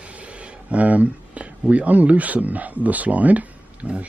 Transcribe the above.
We unloosen the slide, as